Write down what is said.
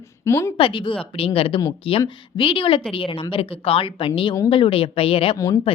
முன்பதிவு அப்படிங்கிறது முக்கியம். வீடியோவில் தெரியிற நம்பருக்கு கால் பண்ணி உங்களுடைய பெயரை முன்பதிவு.